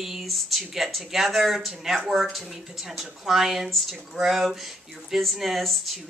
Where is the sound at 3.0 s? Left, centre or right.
Centre.